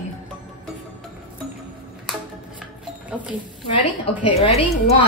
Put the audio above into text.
Okay. Ready? Okay, ready? 1.